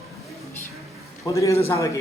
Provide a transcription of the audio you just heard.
थ्व तरिका चाहिँ सांगा।